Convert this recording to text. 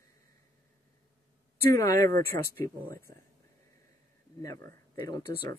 Do not ever trust people like that. Never. They don't deserve.